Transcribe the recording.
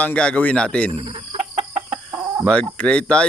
Ang gagawin natin. Mag-create tayo.